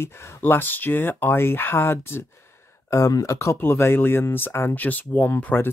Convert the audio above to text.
Last year I had a couple of Aliens and just one Predator.